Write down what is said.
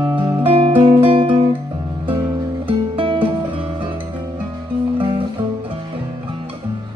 (no speech)